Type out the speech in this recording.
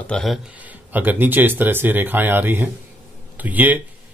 है। अगर नीचे इस तरह से रेखाएं आ रही हैं तो ये।